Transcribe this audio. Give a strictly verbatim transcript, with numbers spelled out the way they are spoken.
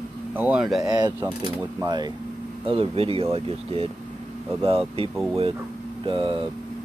I wanted to add something with my other video I just did about people with uh,